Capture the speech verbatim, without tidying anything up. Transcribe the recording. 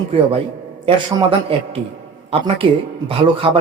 প্রিয় ভাই, এর সমাধান একটি, আপনাকে ভালো খাবার।